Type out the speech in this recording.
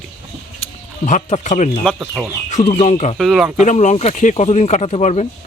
ভাত টাত খাবেন না? ভাত টাত খাবো না। শুধু লঙ্কা? শুধু লঙ্কা। এরকম লঙ্কা খেয়ে কতদিন কাটাতে পারবেন?